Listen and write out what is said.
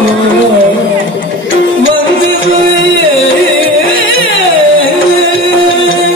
ವಂದಿಸುವೆ.